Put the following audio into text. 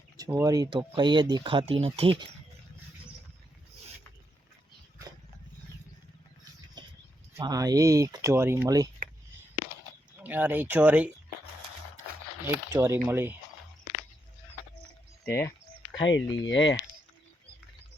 ચોરી તો કઈએ દેખાતી નથી. હા, એક ચોરી મળી. અરે ચોરી, એક ચોરી મળી, તે ખાઈ લઈએ.